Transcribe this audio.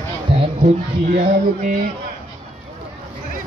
แทนคุณเชียร์ครับลูกนี้